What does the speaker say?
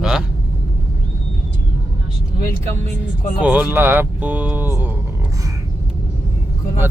हा? Welcome in Kolhapur. Kolhapur.